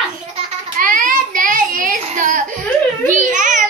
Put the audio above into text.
And there is the end.